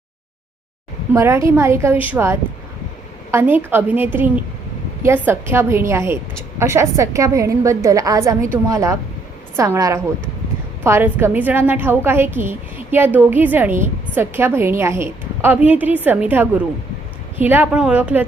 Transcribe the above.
मराठी मालिका विश्वात अनेक अभिनेत्री या सख्ख्या बहिणी आहेत. अशा सख्ख्या बहिणींबद्दल आज आम्ही तुम्हाला सांगणार आहोत. फारच कमी जणांना ठाऊक आहे की या दोघी जणी सख्ख्या बहिणी आहेत. अभिनेत्री समिधा गुरु हिला आपण ओळखलं.